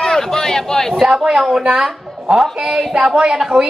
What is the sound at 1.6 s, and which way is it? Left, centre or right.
Speech, right.